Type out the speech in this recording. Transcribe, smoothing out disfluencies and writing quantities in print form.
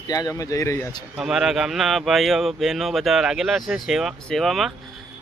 ત્યાં જ અમે જઈ રહ્યા છીએ. અમારા ગામના ભાઈઓ બહેનો બધા લાગેલા છે સેવામાં.